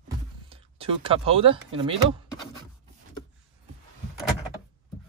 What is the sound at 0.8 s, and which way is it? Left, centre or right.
Speech, centre.